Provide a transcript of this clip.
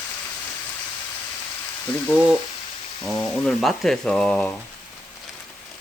그리고 오늘 마트에서